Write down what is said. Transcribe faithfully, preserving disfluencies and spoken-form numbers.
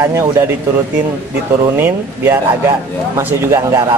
Hanya udah diturutin, diturunin biar agak masih juga enggak.